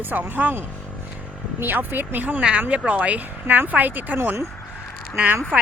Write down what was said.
สองห้อง มีออฟฟิศมีห้องน้ำเรียบร้อย น้ำไฟติดถนน น้ำไฟ